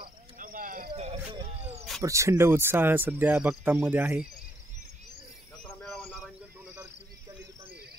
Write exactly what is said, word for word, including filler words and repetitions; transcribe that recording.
प्रचंड उत्साह सध्या भक्तांमध्ये आहे.